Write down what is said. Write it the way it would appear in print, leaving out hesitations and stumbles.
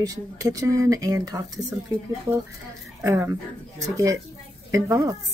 Kitchen and talk to some few people to get involved.